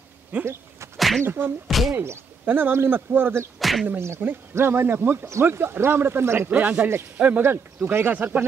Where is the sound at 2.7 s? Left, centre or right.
Right.